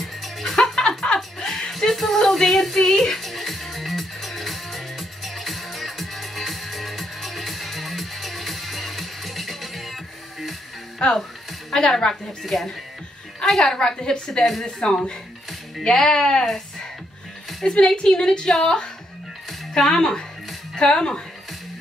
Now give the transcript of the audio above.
Just a little dancey. Oh, I gotta rock the hips again. I gotta rock the hips to the end of this song. Yes. It's been 18 minutes, y'all. Come on, come on.